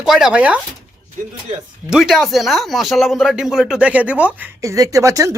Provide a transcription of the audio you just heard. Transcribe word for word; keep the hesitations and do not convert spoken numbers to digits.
কয়টা ভাইয়া? দুইটা আছে না? মাশাআল্লাহ বন্ধুরা, ডিমগুলো একটু দেখে দিব। এই যে দেখতে পাচ্ছেন।